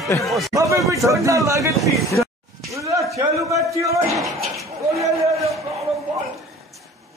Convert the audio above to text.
अभी भी ठंडा लागत थी। छेलू बैठी हो।